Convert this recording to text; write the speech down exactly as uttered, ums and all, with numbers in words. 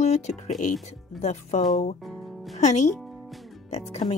Glue to create the faux honey that's coming.